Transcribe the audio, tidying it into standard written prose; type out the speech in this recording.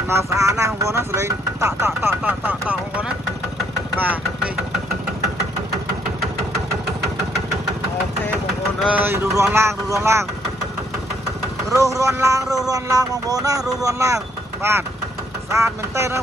មកស្អាតណាស់បងប្អូនណាសលេងតក់តក់តក់តក់តក់តក់បងប្អូនណាបាទនេះ OK បងប្អូនអើយរុះរាន់ឡើងរុះរាន់ឡើងរុះរាន់ឡើងរុះរាន់ឡើងបងប្អូនណារុះរាន់ឡើងបាទស្អាតមែនទេណា។